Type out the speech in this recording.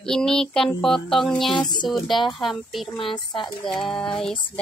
Ini ikan potongnya sudah hampir masak guys.